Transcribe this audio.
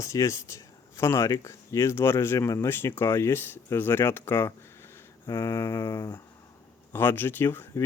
Нас є фонарик, є два режими ночника, є зарядка гаджетів.